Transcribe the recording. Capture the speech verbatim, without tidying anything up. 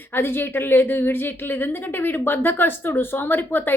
అది చేయటం లేదు, వీడు చేయటం లేదు. ఎందుకంటే వీడు బద్ధకస్తుడు, సోమరిపోత.